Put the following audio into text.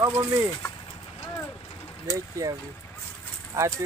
ओ mummy देखिए अभी आज।